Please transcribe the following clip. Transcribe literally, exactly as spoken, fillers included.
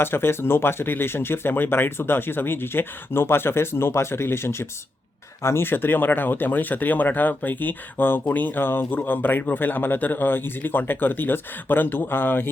Past affairs, no past relationships. त्यामुळे ब्राईडसुद्धा अशीच हवी जिचे no past affairs, no past relationships. आम्ही क्षत्रिय मराठा आहोत, त्यामुळे क्षत्रिय मराठापैकी अ, कोणी अ, गुरु ब्राईड प्रोफाईल आम्हाला तर इझिली कॉन्टॅक्ट करतीलच, परंतु अ, ही.